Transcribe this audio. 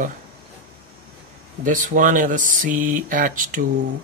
This one is a CH2.